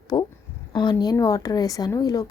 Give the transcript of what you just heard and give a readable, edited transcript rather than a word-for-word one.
Onion, water వేసాను. ఈ లోపు.